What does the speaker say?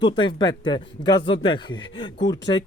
Tutaj w betę, gazodechy, kurcze.